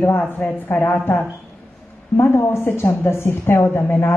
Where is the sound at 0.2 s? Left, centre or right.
Centre.